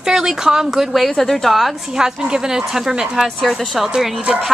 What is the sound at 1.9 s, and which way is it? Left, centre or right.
A woman's voice, centre.